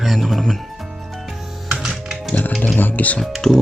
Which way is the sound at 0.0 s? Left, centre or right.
Centre.